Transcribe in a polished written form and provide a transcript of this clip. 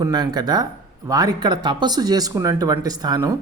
కదా, వారిక్కడ తపస్సు చేసుకున్నటువంటి స్థానం.